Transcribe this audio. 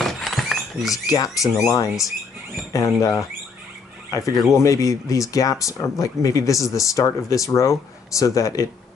These gaps in the lines. And I figured, well, maybe these gaps are like, maybe this is the start of this row so that it